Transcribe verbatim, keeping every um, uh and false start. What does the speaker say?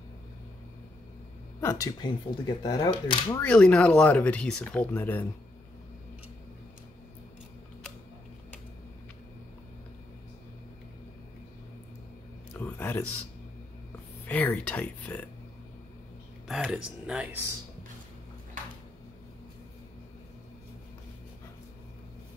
Not too painful to get that out. There's really not a lot of adhesive holding it in. Oh, that is very tight fit. That is nice.